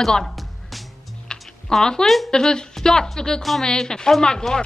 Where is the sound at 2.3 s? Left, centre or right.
Centre.